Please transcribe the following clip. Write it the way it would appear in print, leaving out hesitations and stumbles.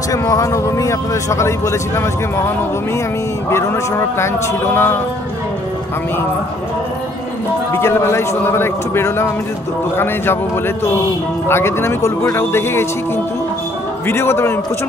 আজকে মহানবমী, আপনাদের সকালেই বলেছিলাম আজকে মহানবমী। আমি বেরোনোর সময় প্ল্যান ছিল না, আমি বিকেলবেলায় সন্ধ্যাবেলা একটু বেরোলাম, আমি দোকানে যাব বলে। তো আগের দিন আমি কলপুরে ঠাকুর দেখে গেছি, কিন্তু ভিডিও করতে পারিনি, প্রচণ্ড।